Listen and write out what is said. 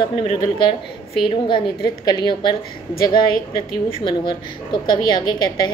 अपने मृदुल कर फेरूंगा निद्रित कलियों पर जगह एक प्रत्यूष मनोहर। तो कवि आगे कहता है।